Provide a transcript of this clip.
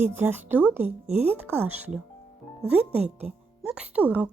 Від застуди і від кашлю. Випийте мікстуру.